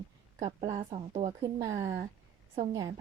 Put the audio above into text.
กับปลาสองตัวขึ้นมา ทรงแหงน